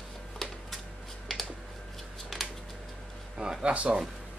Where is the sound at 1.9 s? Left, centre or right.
Centre.